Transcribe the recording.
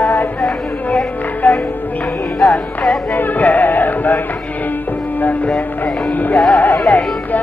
கண்ணி அந்தரங்க பக்தி தந்த ஐயா.